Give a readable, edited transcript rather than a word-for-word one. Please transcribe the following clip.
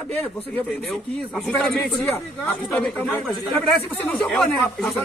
Você veio porque você quis. A culpa é da diretoria. A culpa é do tamanho. Na verdade, você não jogou, né?